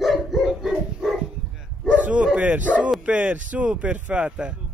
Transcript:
Super, super, super, fată!